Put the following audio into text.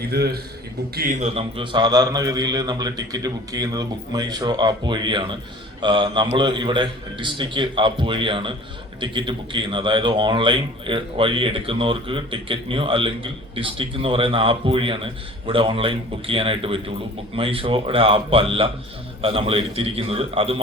ഇത് ബുക്ക് ചെയ്യുന്നത് നമുക്ക് സാധാരണഗതിയിൽ നമ്മൾ ടിക്കറ്റ് ബുക്ക് ചെയ്യുന്നത് book my show app വഴിയാണ്. നമ്മൾ ഇവിടെ ഡിസ്ട്രിക്ട് ആപ്പ് വഴിയാണ് ടിക്കറ്റ് ബുക്ക് ചെയ്യുന്നത്. അതായത് ഓൺലൈൻ വഴി എടുക്കുന്നവർക്ക് ടിക്കറ്റ് ന്യൂ അല്ലെങ്കിൽ ഡിസ്ട്രിക്ട് എന്ന് പറയുന്ന ആപ്പ് വഴിയാണ് ഇവിടെ ഓൺലൈൻ ബുക്ക് ചെയ്യാനായിട്ട് പറ്റുള്ളൂ. ബുക്ക് my ഷോയുടെ ആപ്പല്ല നമ്മൾ എടുത്തിരിക്കുന്നത്. അത്.